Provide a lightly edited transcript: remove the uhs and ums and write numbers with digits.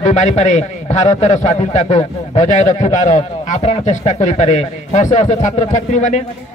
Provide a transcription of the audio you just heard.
ମାରିପାରେ, ଭାରତର ସ୍ୱାଧୀନତାକୁ ବଜାୟ ରଖିବାର ଆପ୍ରାଣ ଚେଷ୍ଟା କରିପାରେ। ହସ ହସ ଛାତ୍ରଛାତ୍ରୀମାନେ।